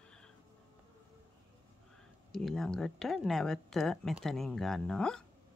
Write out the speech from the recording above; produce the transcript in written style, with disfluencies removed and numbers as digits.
ඊළඟට නැවත මෙතනින් ගන්නවා.